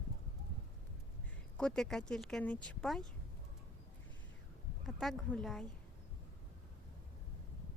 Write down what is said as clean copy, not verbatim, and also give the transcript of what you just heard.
Котика тільки не чіпай, а так гуляй.